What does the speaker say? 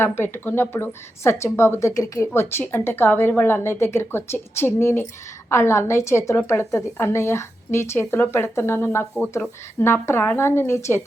పెట్టుకున్నప్పుడు సత్యంబాబు దగ్గరికి వచ్చి, అంటే కావేరి వాళ్ళ అన్నయ్య దగ్గరికి వచ్చి చిన్నీని వాళ్ళ అన్నయ్య చేతిలో పెడుతుంది. అన్నయ్య, నీ చేతిలో పెడుతున్నాను నా కూతురు, నా ప్రాణాన్ని నీ చేతిలో.